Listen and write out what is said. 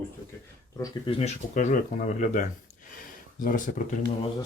Устілки. Трошки пізніше покажу, як вона виглядає. Зараз я протримаю вас за.